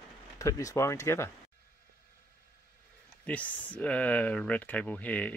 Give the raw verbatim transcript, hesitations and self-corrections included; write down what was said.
put this wiring together. This uh, red cable here.